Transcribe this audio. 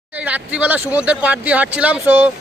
এই রাত্রিবেলা সমুদ্রের পাড় দিয়ে হাঁটছিলাম, সো।